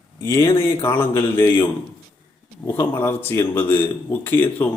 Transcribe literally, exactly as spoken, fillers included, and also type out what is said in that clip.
ஏனைய காலங்களிலேயும் முகமலர்ச்சி என்பது முக்கியத்துவம்.